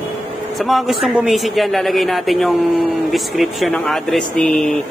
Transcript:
Sa mga gustong bumisit dyan, lalagay natin yung description ng address ni